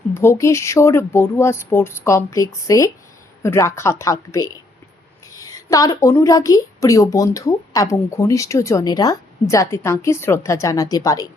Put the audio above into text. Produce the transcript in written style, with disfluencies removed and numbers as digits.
Bhogeswar Barua sports কমপ্লেক্সে রাখা থাকবে। তার অনুরাগী, প্রিয় বন্ধু এবং ঘনিষ্ঠজনেরা যাতে তাঁকে শ্রদ্ধা জানাতে পারে।